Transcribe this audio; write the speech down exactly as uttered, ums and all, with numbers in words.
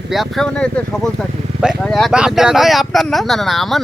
ব্যবসা মানে এতে সফল চাষি। এক ভাই, ভাই, আপনার নয়, আপনার না? না না না, আমার।